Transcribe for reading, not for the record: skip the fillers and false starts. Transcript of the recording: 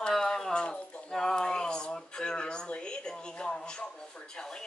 Told the lies previously that he got in trouble for telling.